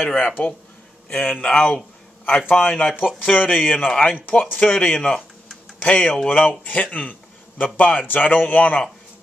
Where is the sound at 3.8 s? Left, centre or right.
Centre.